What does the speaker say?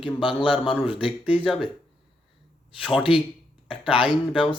কি বাংলার মানুষ দেখতেই যাবে? সঠিক একটা আইন ব্যবস্থা।